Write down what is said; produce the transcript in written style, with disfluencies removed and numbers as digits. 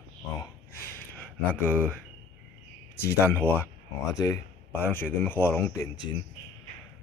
哦，那个鸡蛋花哦，啊这白杨雪这边画龙点睛。